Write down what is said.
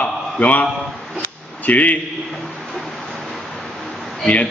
有吗？起立。你的。